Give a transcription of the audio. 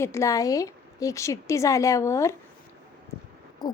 घेतलं आहे. एक शिट्टी झाल्यावर.